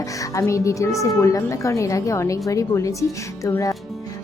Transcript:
আমি ডিটেলসে বললাম না, কারণ এর আগে অনেকবারই বলেছি তোমরা।